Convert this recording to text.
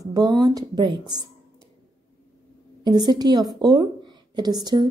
Burnt bricks. In the city of Ur, it is still